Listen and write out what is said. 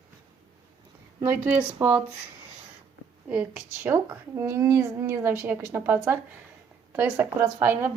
No i tu jest pod kciuk. Nie znam się jakoś na palcach. To jest akurat fajne.